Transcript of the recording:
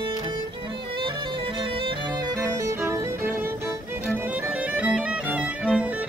(no speech)